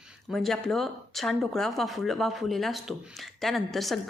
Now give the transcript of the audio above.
म्हणजे आपलं छान ढोकळा वाफवलेला असतो. त्यानंतर.